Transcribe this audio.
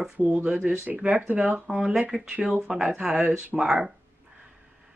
Voelde. Dus ik werkte wel gewoon lekker chill vanuit huis. Maar